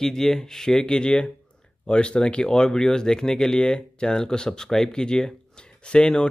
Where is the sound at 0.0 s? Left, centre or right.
Centre.